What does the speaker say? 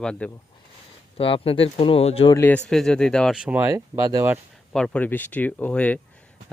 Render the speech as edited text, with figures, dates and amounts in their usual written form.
আবার দেব। তো আপনাদের কোনো জরুরি স্প্রে যদি দেওয়ার সময় বা দেওয়ার পরপরই বৃষ্টি হয়ে।